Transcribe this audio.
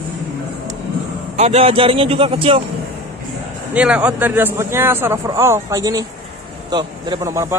Ada jaringnya juga kecil. Ini layout dari dashboardnya secara overall kayak gini. Tuh, dari penumpang.